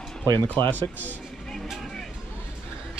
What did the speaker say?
Playing the classics.